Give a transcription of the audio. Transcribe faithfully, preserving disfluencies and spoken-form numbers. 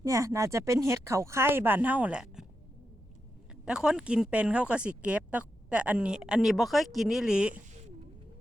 เนี่ยน่าจะเป็นเห็ดเขาไข่บ้านเฮาแหละ แต่คนกินเป็นเขาก็สิเก็บแต่แต่อันนี้ อันนี้บ่เคยกินอีหลี